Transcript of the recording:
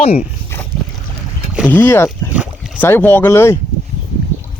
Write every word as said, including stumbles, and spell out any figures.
น เฮีย ไซส์พอกันเลย